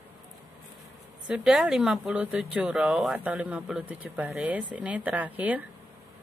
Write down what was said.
Sudah 57 row atau 57 baris. Ini terakhir.